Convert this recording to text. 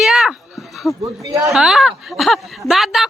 पिया। हाँ? दादा।